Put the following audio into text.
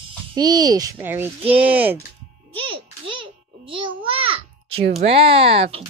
Fish. Very good. Giraffe. Giraffe.